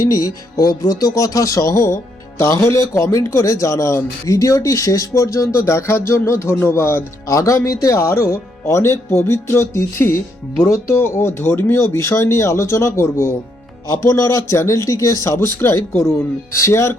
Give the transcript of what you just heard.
ও ব্রতকথা সহ, তাহলে কমেন্ট করে জানান। ভিডিওটি শেষ পর্যন্ত দেখার জন্য ধন্যবাদ। আগামীতে আরও অনেক পবিত্র তিথি, ব্রত ও ধর্মীয় বিষয় নিয়ে আলোচনা করব। আপনারা চ্যানেলটিকে সাবস্ক্রাইব করুন, শেয়ার।